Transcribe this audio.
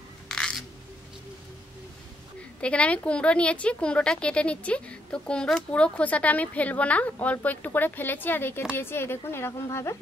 তো এখানে আমি কুমড়ো নিয়েছি, কুমড়োটা কেটে নিচ্ছি। তো কুমড়োর পুরো খোসাটা আমি ফেলবো না, অল্প একটু করে ফেলেছি আর রেখে দিয়েছি। এই দেখুন এরকমভাবে।